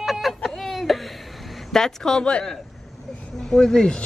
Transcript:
That's called what? What are these?